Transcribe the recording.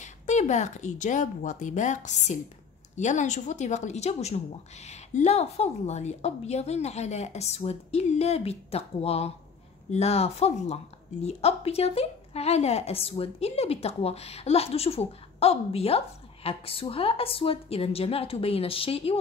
طباق إيجاب وطباق سلب. يلا نشوفوا طباق الإيجاب وشنو هو. لا فضل لأبيض على أسود إلا بالتقوى. لا فضل لأبيض على أسود إلا بالتقوى. لاحظوا شوفوا، أبيض عكسها أسود، إذا جمعت بين الشيء.